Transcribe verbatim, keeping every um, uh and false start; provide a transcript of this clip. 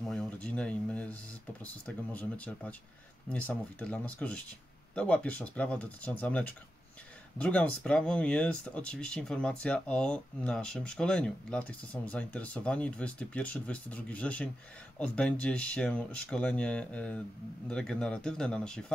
Moją rodzinę i my z, po prostu z tego możemy czerpać niesamowite dla nas korzyści. To była pierwsza sprawa dotycząca mleczka. Drugą sprawą jest oczywiście informacja o naszym szkoleniu. Dla tych, co są zainteresowani, dwudziesty pierwszy, dwudziesty drugi wrzesień odbędzie się szkolenie regeneratywne na naszej